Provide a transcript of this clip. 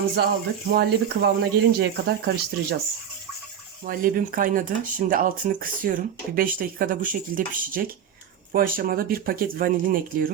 Aldık. Muhallebi kıvamına gelinceye kadar karıştıracağız. Muhallebim kaynadı. Şimdi altını kısıyorum. Bir 5 dakikada bu şekilde pişecek. Bu aşamada bir paket vanilin ekliyorum.